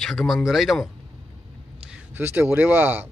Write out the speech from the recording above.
100万ぐらいだもん。そして俺は。